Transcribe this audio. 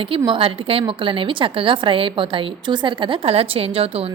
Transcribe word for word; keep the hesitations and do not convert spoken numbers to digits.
మనకి అరటికాయ ముక్కలు అనేవి చక్కగా ఫ్రై అయిపోతాయి. చూసారు కదా, కలర్ చేంజ్ అవుతూ ఉంది.